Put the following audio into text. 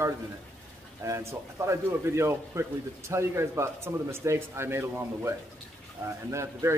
In it. And so I thought I'd do a video quickly to tell you guys about some of the mistakes I made along the way. And then at the very